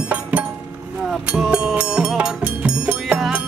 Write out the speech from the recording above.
Ngapor.